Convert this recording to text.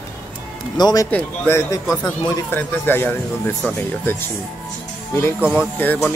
No, vete, vete cosas muy diferentes de allá de donde son ellos, de China. Miren cómo qué bonito.